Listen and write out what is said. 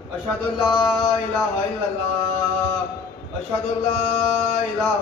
अशहदु अल्ला इलाहा इल्लल्लाह, अशहदु अल्ला इलाहा।